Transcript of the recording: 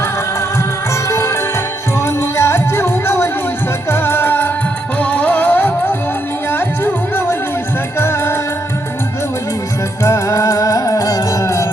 सोनियाची उगवली सकाळ, हो सोनियाची उगवली सकाळ, उगवली सकाळ.